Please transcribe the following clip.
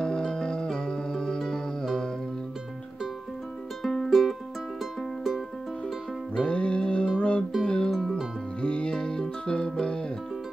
Railroad Bill, he ain't so bad.